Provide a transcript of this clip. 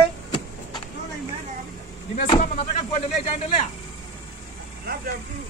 Nimesimama nataka kuendelea, itaendelea. Labda tu.